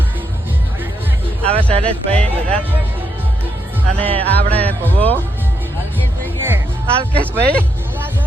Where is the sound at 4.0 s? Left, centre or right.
Centre.